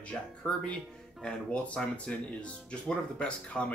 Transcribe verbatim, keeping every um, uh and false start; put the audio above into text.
Jack Kirby, and Walt Simonson is just one of the best comic